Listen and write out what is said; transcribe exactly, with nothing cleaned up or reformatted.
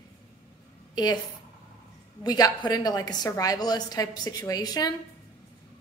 If we got put into like a survivalist type situation.